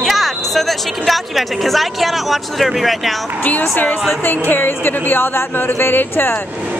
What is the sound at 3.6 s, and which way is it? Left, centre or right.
Speech, left.